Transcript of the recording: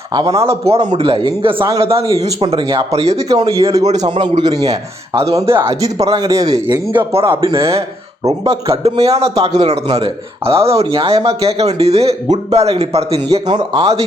அவனால் போட முடியல, எங்கள் சாங்கை தான் நீங்கள் யூஸ் பண்ணுறீங்க, அப்புறம் எதுக்கு அவனுக்கு 7 கோடி சம்பளம் கொடுக்குறீங்க? அது வந்து அஜித் படம் கிடையாது, எங்கள் படம் அப்படின்னு ரொம்ப கடுமையான தாக்குதல் நடத்தினார். அதாவது அவர் நியாயமாக கேட்க வேண்டியது good bad ugly படத்தின் இயக்குனர் ஆதி.